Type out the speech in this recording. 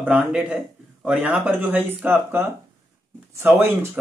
Branded है। और यहाँ पर जो है इसका आपका 1.25 इंच का।